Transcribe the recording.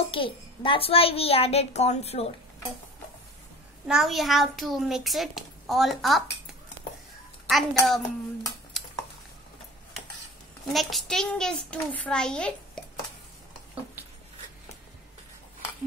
Okay, that's why we added cornflour. Now you have to mix it all up, and next thing is to fry it. Okay.